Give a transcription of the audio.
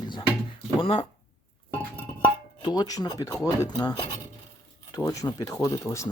Вона точно підходить ось.